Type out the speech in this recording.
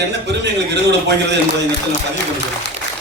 என்ன பெருமை எங்களுக்கு இருந்துவிட போகிறது என்பதை இந்த இடத்துல நான் பதிவு பண்ணிக்கிறேன்.